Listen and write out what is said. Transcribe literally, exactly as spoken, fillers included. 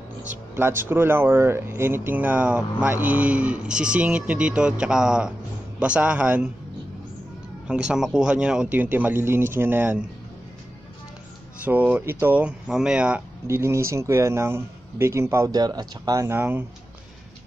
Flat screw lang or anything na maisisingit nyo dito tsaka basahan hanggang sa makuha nyo na unti-unti, malilinis nyo na yan. So ito, mamaya lilinisin ko yan ng baking powder at saka ng